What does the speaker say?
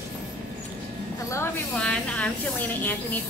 Hello everyone, I'm Jelena Anthony.